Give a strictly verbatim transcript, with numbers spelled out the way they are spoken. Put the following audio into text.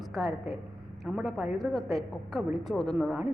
സംസ്കാരത്തെ, നമ്മുടെ പൈതൃകത്തെ ഒക്കെ വിളിച്ചോതുന്നതാണ്.